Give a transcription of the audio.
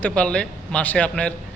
পারলে মাসে আপনার।